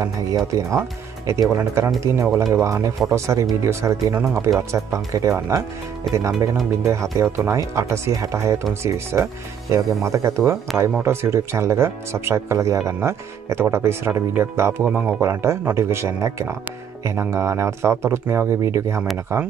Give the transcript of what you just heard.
ගන්න හැකියාව තියෙනවා. ඉතින් ඔයගොල්ලන්ට කරන්න තියෙන්නේ ඔයගොල්ලන්ගේ වාහනේ ෆොටෝස් හරි වීඩියෝස් හරි තියෙනවා නම් අපේ WhatsApp අංකයට එවන්න. ඉතින් නම්බර් එක නම් 073 866 320. ඒ වගේම මතක ඇතුව Rai Motors YouTube channel එක subscribe කරලා තියාගන්න. එතකොට අපි ඉස්සරහට වීඩියෝ එකක් දාපු ගමන් ඔයගොල්ලන්ට නොටිෆිකේෂන් එකක් එනවා. එහෙනම් නැවත තවත් අලුත් මේ වගේ වීඩියෝ එකක හමු වෙනකන්.